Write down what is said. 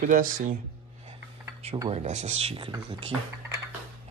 Pedacinho. Deixa eu guardar essas xícaras aqui.